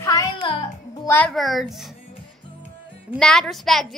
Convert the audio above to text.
Kyla Blevins. Mad respect.